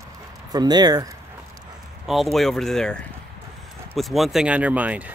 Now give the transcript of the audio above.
From there, all the way over to there, with one thing on their mind.